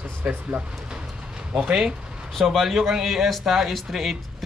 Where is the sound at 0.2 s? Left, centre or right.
Right.